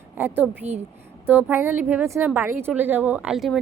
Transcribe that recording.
এত ভিড়। তো ফাইনালি ভেবেছিলাম বাড়ি চলে যাব, আলটিমেট।